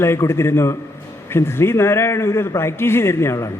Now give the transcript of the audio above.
കൊടുത്തിരുന്നു. പക്ഷെ ശ്രീനാരായണ ഗുരു അത് പ്രാക്ടീസ് ചെയ്തിരുന്ന ആളാണ്.